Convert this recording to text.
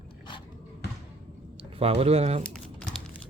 ฝากไว้ด้วยนะครับ